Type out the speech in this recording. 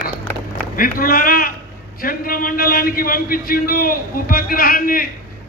మిత్రులారా, చంద్రమండలానికి పంపించిండు ఉపగ్రహాన్ని.